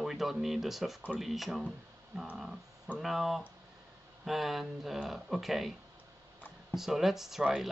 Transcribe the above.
We don't need the self collision for now. And okay, so let's try.